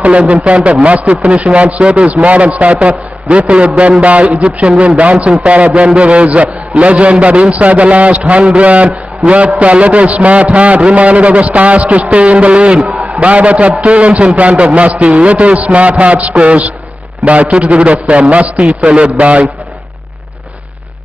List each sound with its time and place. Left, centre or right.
0.0 s a man's voice: right